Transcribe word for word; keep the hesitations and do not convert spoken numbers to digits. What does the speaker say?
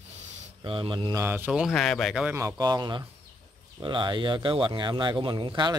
Rồi mình xuống hai bè cá bảy màu con nữa. Với lại kế hoạch ngày hôm nay của mình cũng khá là.